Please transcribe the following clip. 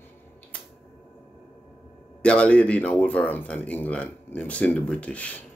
You have a lady in Wolverhampton, England, named Cindy British.